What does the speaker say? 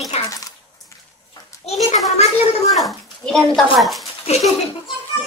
Είναι τα βρωμάτουλα με το μωρό. Είναι με το μωρό.